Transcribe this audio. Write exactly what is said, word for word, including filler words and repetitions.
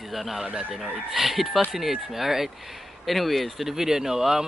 And all of that, you know, it, it fascinates me, alright? Anyways, to the video now. Um,